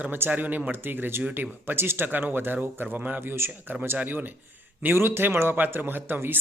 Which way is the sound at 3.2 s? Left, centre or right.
Right.